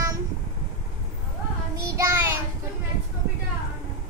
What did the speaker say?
Meera.